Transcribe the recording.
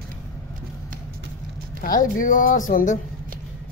High viewers भन्दै।